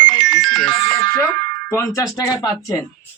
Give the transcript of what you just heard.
150 টাকায় পাচ্ছেন।